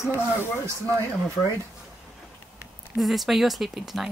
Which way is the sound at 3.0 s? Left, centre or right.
Centre.